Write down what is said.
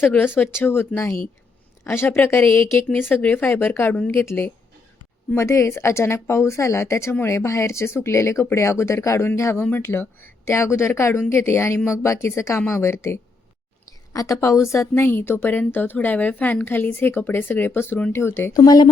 सगळं स्वच्छ होत नाही. अशा प्रकारे एक एक मी सगळे फायबर काढून घेतले. मध्येच अचानक पाऊस आला, त्याच्यामुळे बाहेरचे सुकलेले कपडे अगोदर काढून घ्यावं म्हटलं, ते अगोदर काढून घेते आणि मग बाकीचं काम आवरते. आता पाऊस जात नाही तोपर्यंत थोडा वेळ फॅनखालीच हे कपडे सगळे पसरून ठेवते. तुम्हाला.